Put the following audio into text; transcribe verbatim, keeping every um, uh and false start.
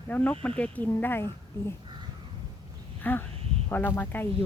แล้วนกมันจะกินได้ดี อ้าวพอเรามาใกล้อยู่